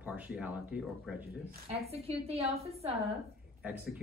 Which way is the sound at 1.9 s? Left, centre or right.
Right.